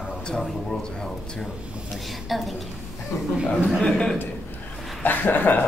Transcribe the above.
Top of the world's a hell of a tune. Well, thank you. Oh, thank you.